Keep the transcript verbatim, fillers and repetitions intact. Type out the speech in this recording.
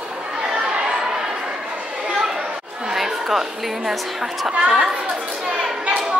And they've got Luna's hat up there.